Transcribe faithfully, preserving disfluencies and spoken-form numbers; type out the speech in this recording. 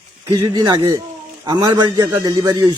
কিছুদিন আগে আমার বাড়িতে একটা ডেলিভারি হয়েছে।